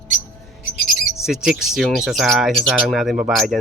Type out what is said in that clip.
Si Chicks yung isasalang natin babae dyan.